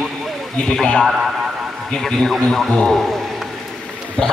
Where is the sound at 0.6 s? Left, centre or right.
Centre.